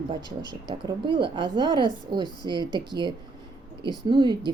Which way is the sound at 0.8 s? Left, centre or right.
Centre.